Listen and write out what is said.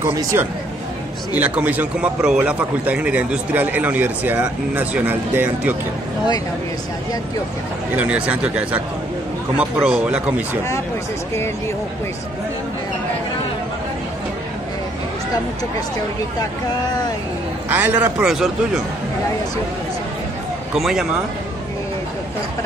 Comisión. Sí. ¿Y la comisión cómo aprobó la Facultad de Ingeniería Industrial en la Universidad Nacional de Antioquia? No, en la Universidad de Antioquia. En la Universidad de Antioquia, exacto. ¿Cómo aprobó la comisión? Ah, pues es que él dijo, pues, me gusta mucho que esté Olguita acá. Y... Ah, él era profesor tuyo. Él había sido profesor. ¿Cómo se llamaba? Doctor.